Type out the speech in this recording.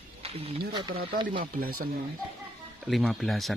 Tingginya rata-rata 15-an, Mas. 15-an.